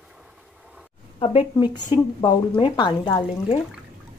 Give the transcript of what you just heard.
अब एक mixing bowl में पानी डालेंगे।